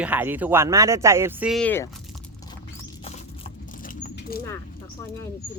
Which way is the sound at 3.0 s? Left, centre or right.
Left.